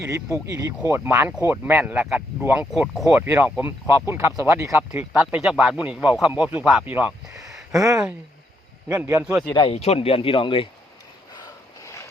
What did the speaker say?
อีหลีฟลุกอีหลีโคตรหมานโคตรแม่นและก็ดวงโคตรโคตรพี่น้องผมขอบคุณครับสวัสดีครับถือตัดไปจักบาทบุญอีกเว้าคำบ่สุภาพพี่น้อง เฮ้ย เงินเดือนซั่วสิได้ชนเดือนพี่น้องเลย